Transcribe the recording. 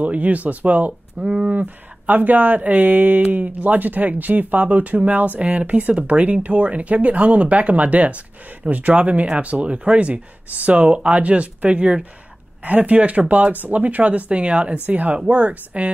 Useless. Well, I've got a Logitech G502 mouse and a piece of the braiding tore, and it kept getting hung on the back of my desk. It was driving me absolutely crazy. So I just figured, I had a few extra bucks, let me try this thing out and see how it works.